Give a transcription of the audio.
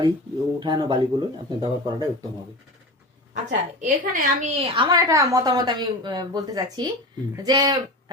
উঠানো বালিগুলো আপনি ব্যবহার করাটাই উত্তম হবে। আচ্ছা, এখানে আমি আমার একটা মতামত আমি বলতে চাচ্ছি যে।